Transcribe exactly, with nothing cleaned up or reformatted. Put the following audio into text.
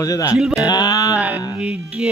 Iki.